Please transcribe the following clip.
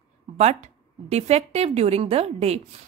but defective during the day.